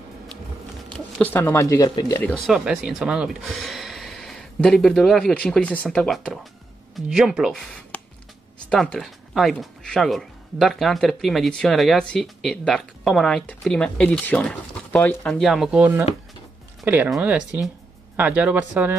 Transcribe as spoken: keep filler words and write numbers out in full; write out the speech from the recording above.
Dove stanno Magikarp e Gyarados? Vabbè, sì, insomma, ho capito. Delibird olografico cinque di sessantaquattro. Jumpluff, Stantler, Aipom, Shuckle, Dark Hunter prima edizione, ragazzi, e Dark Omanyte prima edizione. Poi andiamo con quelli erano Destiny? Ah, già ero passato.